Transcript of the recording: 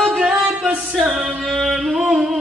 Sebagai pasanganmu.